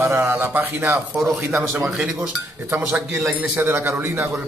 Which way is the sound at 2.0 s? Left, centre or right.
Centre.